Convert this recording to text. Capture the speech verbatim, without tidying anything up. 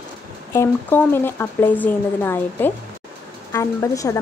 M കോമിന് apply ചെയ്യുന്നതിനായിട്ട് അൻപത് ശതമാനം.